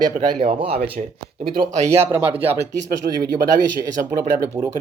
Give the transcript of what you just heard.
બે પ્રકારે લેવામાં આવે છે. તો મિત્રો, અહીંયા પ્રમાણે જે આપણે 30 પ્રશ્નો જે વિડીયો બનાવીએ છીએ એ સંપૂર્ણપણે આપણે પૂરો કરી.